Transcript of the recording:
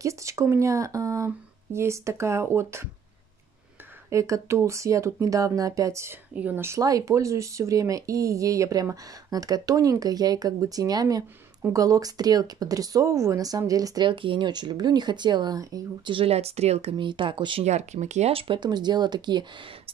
Кисточка у меня есть такая от EcoTools. Я тут недавно опять ее нашла и пользуюсь все время. И ей я прямо, она такая тоненькая, я ей как бы тенями уголок стрелки подрисовываю. На самом деле стрелки я не очень люблю, не хотела утяжелять стрелками, и так очень яркий макияж, поэтому сделала такие.